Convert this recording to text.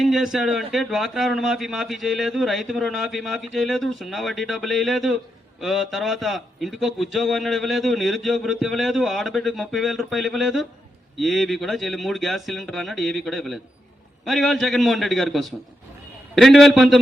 ఏం చేశాడు అంటే డ్వాక్రా రుణమాఫీ మాఫీ చేయలేదు, రైతు రుణమాఫీ మాఫీ చేయలేదు, సున్నా వడ్డీ డబ్బులు వేయలేదు, తర్వాత ఇంటికి ఒక ఉద్యోగం అన్నాడు ఇవ్వలేదు, నిరుద్యోగ వృత్తి ఇవ్వలేదు, ఆడబిడ్డకు 30,000 రూపాయలు ఇవ్వలేదు, ఏవి కూడా చేయలేదు. 3 గ్యాస్ సిలిండర్ అన్నాడు, ఏవి కూడా ఇవ్వలేదు. మరి వాళ్ళు జగన్మోహన్ రెడ్డి గారి కోసం 2019.